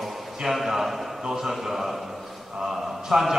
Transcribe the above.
这样的都是个传教。